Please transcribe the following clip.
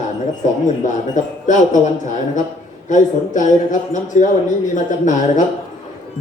นะครับ20,000 บาทนะครับ เจ้าตะวันฉายนะครับ ใครสนใจนะครับ น้ำเชื้อวันนี้มีมาจำหน่ายนะครับ